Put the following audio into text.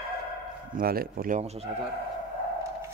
Vale, pues le vamos a sacar.